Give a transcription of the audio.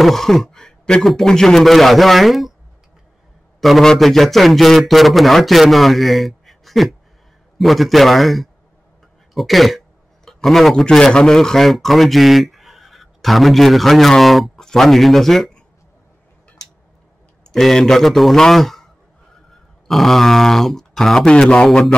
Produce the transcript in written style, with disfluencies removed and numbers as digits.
Peb kuj poob ntsej muag ntau yam thiab lauj. Tau los tias cas txawj ntse tuag rau poj niam ob ceg no, muaj tiag tiag lawm. Ok, qhov no mas kuv tsuas yog qhov no, qhov me ntsis, tham me ntsis qhov yog funny li ntawd xwb. Es nrog koj tus hlob tham peb yog los ua.